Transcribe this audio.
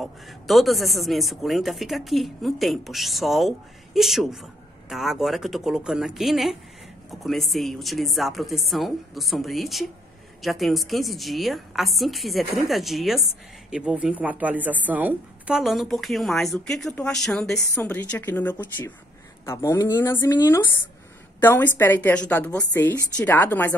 Todas essas minhas suculentas ficam aqui no tempo, sol e chuva, tá? Agora que eu tô colocando aqui, né? Eu comecei a utilizar a proteção do sombrite. Já tem uns 15 dias. Assim que fizer 30 dias, eu vou vir com uma atualização, falando um pouquinho mais do que que eu tô achando desse sombrite aqui no meu cultivo. Tá bom, meninas e meninos? Então, espero aí ter ajudado vocês, tirado mais